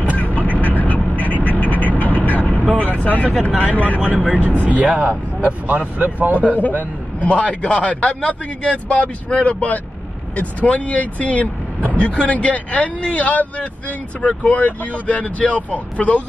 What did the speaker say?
Bro, that sounds like a 911 emergency. Yeah, on a flip phone that's been... My God. I have nothing against Bobby Shmurda, but it's 2018. You couldn't get any other thing to record you than a jail phone. For those